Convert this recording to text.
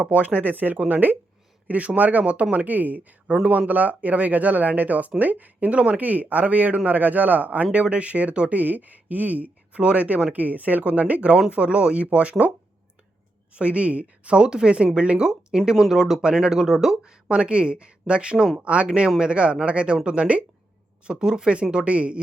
Portion అయితే సేల్కుందండి. ఇది సుమారుగా మొత్తం మనకి 220 గజాల ల్యాండ్ అయితే వస్తుంది. ఇందులో మనకి 67.5 గజాల అన్డివైడెడ్ షేర్ తోటి ఈ ఫ్లోర్ అయితే మనకి సేల్కుందండి. గ్రౌండ్ ఫ్లోర్లో ఈ పోర్షను. సో ఇది south facing building. ఇంటి ముందు రోడ్డు 12 అడుగుల రోడ్డు. మనకి దక్షిణం ఆగ్నేయం మీదుగా నడకైతే ఉంటుందండి. సో తూర్పు ఫేసింగ్ తోటి.